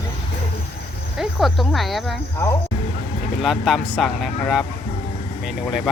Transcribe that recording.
เอ้ยกดตรงไหนอะแบง นี่เป็นร้านตามสั่งนะครับ เมนูอะไรบ้าง